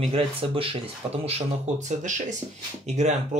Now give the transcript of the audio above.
Играть cb6, потому что на ход cd6 играем просто.